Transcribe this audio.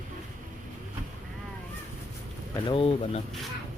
Hello भन्न।